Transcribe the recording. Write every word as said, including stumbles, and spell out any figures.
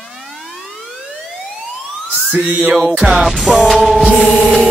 C O Capo. Yeah.